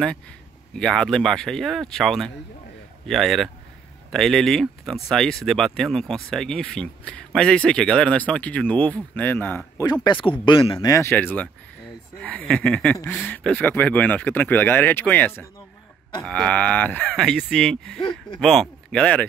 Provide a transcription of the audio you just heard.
Né? Agarrado lá embaixo. Aí era tchau, né? Já era. Tá ele ali, tentando sair, se debatendo, não consegue, enfim. Mas é isso aqui, galera. Nós estamos aqui de novo, né? Hoje é uma pesca urbana, né, Charislan? É isso aí mesmo. Não precisa ficar com vergonha, não. Fica tranquilo. A galera já te conhece. Ah, aí sim, hein? Bom, galera,